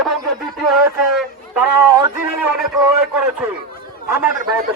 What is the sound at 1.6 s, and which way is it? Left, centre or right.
Speech, centre.